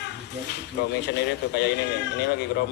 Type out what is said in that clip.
Grooming sendiri tuh kayak ini nih. Ini lagi grooming.